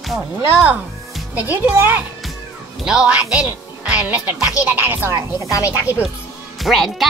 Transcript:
Oh no! Did you do that? No, I didn't. I'm Mr. Ducky the Dinosaur. You can call me Ducky Poops. Red.